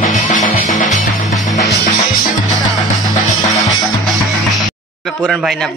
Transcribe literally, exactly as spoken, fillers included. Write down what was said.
पूरन भाई ने।